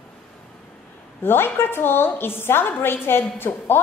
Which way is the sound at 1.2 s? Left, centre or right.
Left.